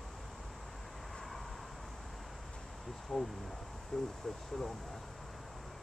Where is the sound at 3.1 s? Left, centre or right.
Centre.